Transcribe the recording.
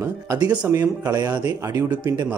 അധിക സമയം കളയാതെ അടിയുടുപ്പിന്റെ.